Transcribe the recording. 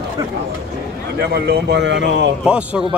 Andiamo all'ombra della notte. Posso rubare?